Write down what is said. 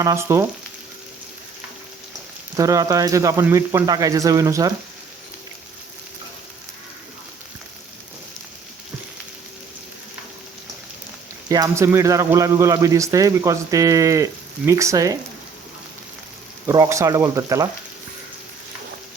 असतो. तर आता याच्यात आपण मीठ पण टाकायचं चवीनुसार. हे आमचं मीठ जरा गुलाबी गुलाबी दिसतंय because ते मिक्स आहे, रॉक साल्ट बोलतात त्याला.